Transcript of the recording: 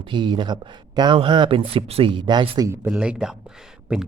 ที่นะครับ 95 เป็น 14 ได้ 4 เป็นเลขดับ เป็น